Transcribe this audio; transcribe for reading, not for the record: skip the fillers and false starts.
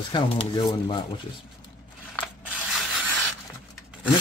Just kind of want to go into my, watch this. And this